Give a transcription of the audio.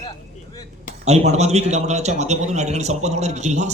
आई पांडवादेवी क्रीडा मंडळाच्या माध्यमातून या ठिकाणी संपन्न होणारी जिल्हा.